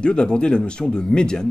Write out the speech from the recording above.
D'aborder la notion de médiane.